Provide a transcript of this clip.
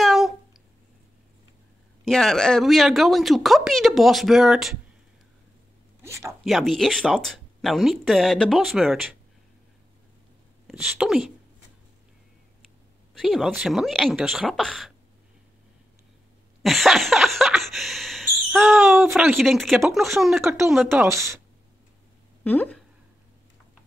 Nou? Ja, we are going to copy the bossbird. Ja, wie is dat? Nou, niet de bossbird. Het is Tommy. Zie je wel, het is helemaal niet eng, dat is grappig. Oh, vrouwtje denkt, ik heb ook nog zo'n kartonnen tas. Hm?